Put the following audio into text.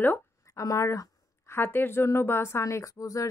আমার হাতের জন্য বা সান এক্সপোজার।